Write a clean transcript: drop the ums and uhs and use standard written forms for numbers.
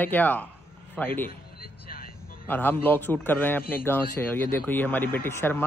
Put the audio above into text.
है क्या फ्राइडे, और हम ब्लॉग शूट कर रहे हैं अपने गांव से। और ये देखो, ये हमारी बेटी शर्मा।